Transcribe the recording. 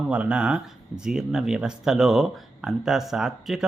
వలన జీర్ణ వ్యవస్థలో అంతా సాత్విక.